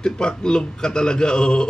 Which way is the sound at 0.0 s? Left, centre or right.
Left.